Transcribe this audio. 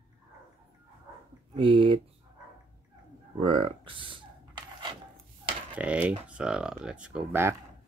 It works. Okay, so let's go back.